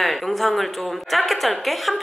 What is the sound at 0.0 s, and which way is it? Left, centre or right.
Speech, centre.